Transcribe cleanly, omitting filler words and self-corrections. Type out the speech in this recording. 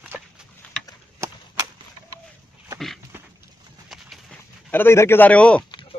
अरे तो इधर क्यों जा रहे हो?